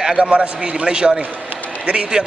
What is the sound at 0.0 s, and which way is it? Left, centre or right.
Speech, right.